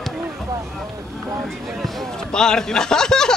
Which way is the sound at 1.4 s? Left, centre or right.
Centre.